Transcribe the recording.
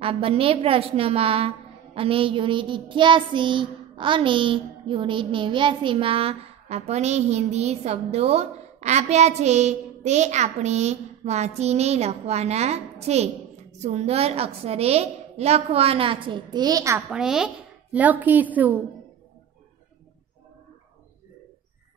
આ બંને પ્રશ્નમાં અને યુનિટ 88 અને યુનિટ 89માં આપણને હિન્દી શબ્દો આપ્યા છે, તે આપણે વાંચીને લખવાના છે, સુંદર અક્ષરે લખવાના છે, તે આપણે લખીશું.